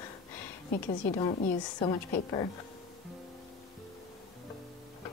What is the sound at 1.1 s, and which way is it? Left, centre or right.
Speech, centre.